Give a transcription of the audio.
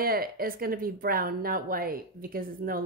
It's going to be brown, not white, because it's no